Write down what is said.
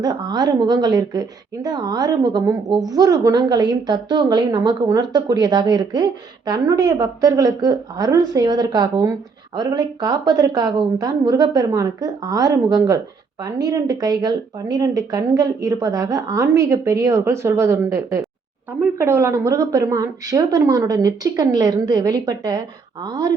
6 முகங்கள் இருக்குது. இந்த 6 முகமும் ஒவ்வொரு குணங்களையும் தத்துவங்களையும் நமக்கு உணர்த்தக்கூடியதாக இருக்குது. தன்னுடைய பக்தர்களுக்கு அருள் செய்வதற்காகவும் அவர்களை காப்பதற்காகவும் தான் முருகப்பெருமானுக்கு 6 முகங்கள், 12 கைகள், 12 கண்கள் இருப்பதாக ஆன்மீக பெரியவர்கள் சொல்வதுண்டு. தமிழ் கடவுளான முருகப்பெருமான் சிவபெருமானோட நெற்றிக்கண்ணிலிருந்து வெளிப்பட்ட 6